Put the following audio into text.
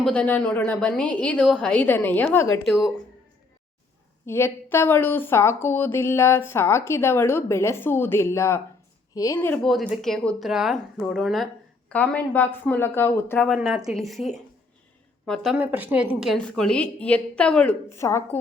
ಎಂಬುದನ್ನು ನೋಡೋಣ ಬನ್ನಿ. ಇದು ಐದನೆಯ ಒಗಟು. ಎತ್ತವಳು ಸಾಕುವುದಿಲ್ಲ, ಸಾಕಿದವಳು ಬೆಳೆಸುವುದಿಲ್ಲ. ಏನಿರ್ಬೋದು ಇದಕ್ಕೆ ಉತ್ತರ ನೋಡೋಣ. ಕಾಮೆಂಟ್ ಬಾಕ್ಸ್ ಮೂಲಕ ಉತ್ತರವನ್ನು ತಿಳಿಸಿ. ಮತ್ತೊಮ್ಮೆ ಪ್ರಶ್ನೆ ಕೇಳಿಸ್ಕೊಳ್ಳಿ. ಎತ್ತವಳು ಸಾಕು.